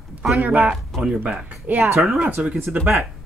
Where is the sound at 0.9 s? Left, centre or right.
Centre.